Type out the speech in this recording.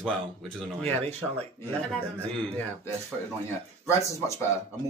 Well, which is annoying. Yeah, they shut like 11, didn't they? Yeah. Yeah, it's pretty annoying, yeah. Brad's is much better. I'm more